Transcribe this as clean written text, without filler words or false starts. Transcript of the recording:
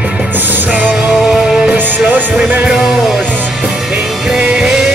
Somos los primeros en creer.